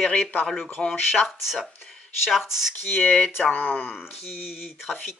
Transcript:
Par le grand Schartz. Schartz qui est un qui trafique.